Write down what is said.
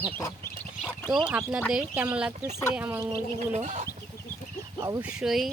তো আপনাদের কেমন লাগতেছে আমার মুরগিগুলো অবশ্যই।